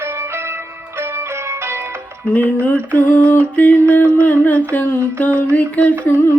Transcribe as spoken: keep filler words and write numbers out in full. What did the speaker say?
నిన్ను చూచిన మనసెంత వికసించ.